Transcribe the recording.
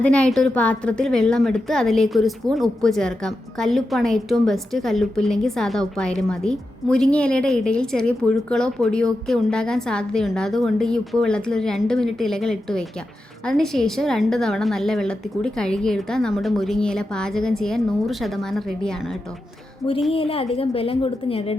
അതിനായിട്ടൊരു പാത്രത്തിൽ വെള്ളമെടുത്ത് അതിലേക്കൊരു സ്പൂൺ ഉപ്പ് ചേർക്കാം. കല്ലുപ്പാണ് ഏറ്റവും ബെസ്റ്റ്. കല്ലുപ്പില്ലെങ്കിൽ സാധാ ഉപ്പായാലും മതി. മുരിങ്ങയിലയുടെ ഇടയിൽ ചെറിയ പുഴുക്കളോ പൊടിയോ ഒക്കെ ഉണ്ടാകാൻ സാധ്യതയുണ്ട്. അതുകൊണ്ട് ഈ ഉപ്പ് വെള്ളത്തിൽ ഒരു 2 മിനിറ്റ് ഇലകൾ ഇട്ട് വയ്ക്കാം. അതിനുശേഷം 2 തവണ നല്ല വെള്ളത്തിൽ കൂടി കഴുകിയെടുത്താൽ നമ്മുടെ മുരിങ്ങയില പാചകം ചെയ്യാൻ 100% റെഡിയാണ് കേട്ടോ. മുരിങ്ങയില അധികം ബലം കൊടുത്ത്.